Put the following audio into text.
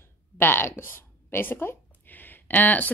bags, basically. So